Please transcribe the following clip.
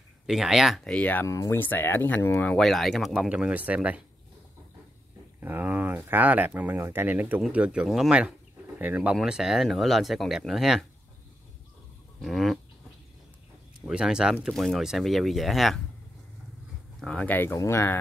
Liên hệ ha. Thì Nguyên sẽ tiến hành quay lại cái mặt bông cho mọi người xem đây. Đó, khá là đẹp nha mọi người. Cây này nó cũng chưa chuẩn lắm mấy đâu. Thì bông nó sẽ nửa lên sẽ còn đẹp nữa ha. Ừ. Buổi sáng sớm chúc mọi người xem video vui vẻ ha. Đó, cây cũng.